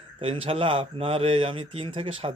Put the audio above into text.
তো ইনশাল্লাহ আপনার এই আমি 3 থেকে 7।